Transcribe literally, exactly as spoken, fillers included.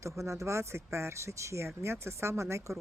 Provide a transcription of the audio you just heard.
На двадцять перше червня, це сама найкоротша.